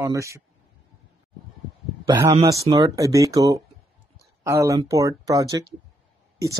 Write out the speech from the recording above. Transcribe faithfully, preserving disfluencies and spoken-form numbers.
Ownership. Bahamas North Abaco Island Port Project. It's